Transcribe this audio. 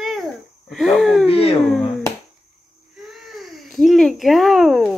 O cowmobile. Que legal!